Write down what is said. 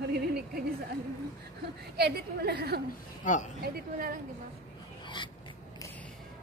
Maririnig ka niya sa ano. Edit mo na lang. Ah. Edit mo na lang, di ba?